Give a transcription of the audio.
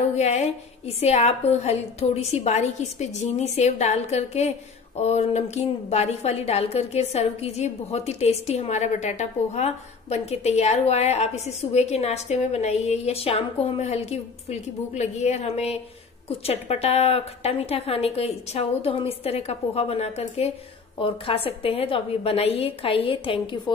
हो गया है। इसे आप थोड़ी सी बारीक इस पे झीनी सेव डाल करके और नमकीन बारीक वाली डाल करके सर्व कीजिए। बहुत ही टेस्टी हमारा बटाटा पोहा बनके तैयार हुआ है। आप इसे सुबह के नाश्ते में बनाइए या शाम को हमें हल्की फुल्की भूख लगी है और हमें कुछ चटपटा खट्टा मीठा खाने की इच्छा हो तो हम इस तरह का पोहा बना करके और खा सकते हैं। तो आप ये बनाइए, खाइए। Thank you for.